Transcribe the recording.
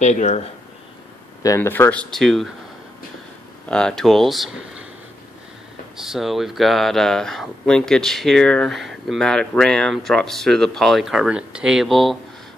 Bigger than the first two tools. So we've got a linkage here, pneumatic ram drops through the polycarbonate table.